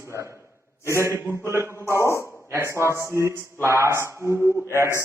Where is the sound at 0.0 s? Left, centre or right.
Right.